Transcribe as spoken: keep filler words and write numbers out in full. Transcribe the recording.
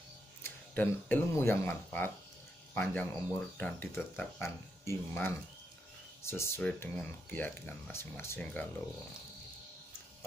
Dan ilmu yang manfaat, panjang umur, dan ditetapkan iman sesuai dengan keyakinan masing-masing. Kalau